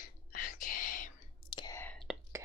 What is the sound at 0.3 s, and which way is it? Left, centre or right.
Whispering, left.